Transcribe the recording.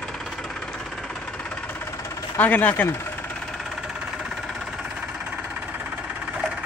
Akene, akene.